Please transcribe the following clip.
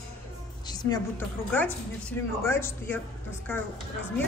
Сейчас меня будут так ругать. Меня все время ругают, что я таскаю размер.